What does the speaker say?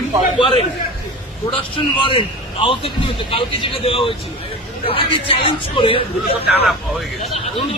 Warrant, production warrant house থেকে নিয়েছে, কালকে যেটা দেওয়া হয়েছিল, ওটাকে চ্যালেঞ্জ করে। জানা হয়ে গেছে।